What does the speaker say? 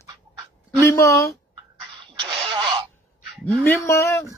Mímọ́. Jehovah. Mímọ́.